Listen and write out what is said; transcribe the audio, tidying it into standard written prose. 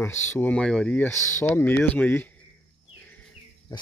Na sua maioria, só mesmo aí.